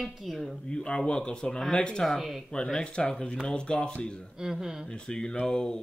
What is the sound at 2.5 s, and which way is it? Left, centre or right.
Speech, centre.